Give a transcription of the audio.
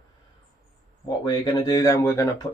What we're going to do then, we're going to put